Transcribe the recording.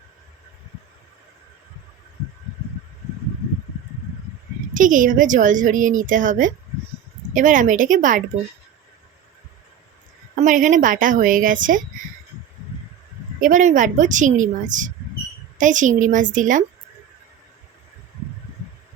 ঠিক এইভাবে জল ঝরিয়ে নিতে হবে। এবার আমি এটাকে বাটবো। আমার এখানে বাটা হয়ে গেছে। এবার আমি বাটবো চিংড়ি মাছ, তাই চিংড়ি মাছ দিলাম।